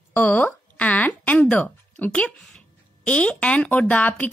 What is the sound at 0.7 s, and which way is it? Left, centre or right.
Speech, left.